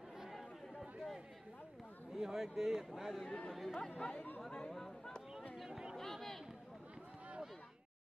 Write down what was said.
नहीं होए दे इतना जल्दी।